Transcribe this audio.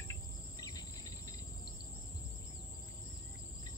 (no speech)